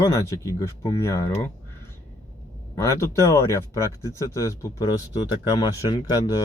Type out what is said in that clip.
Dokonać jakiegoś pomiaru. Ale to teoria, w praktyce to jest po prostu taka maszynka do